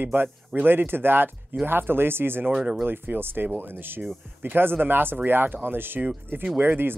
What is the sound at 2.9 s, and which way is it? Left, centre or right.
Speech, right.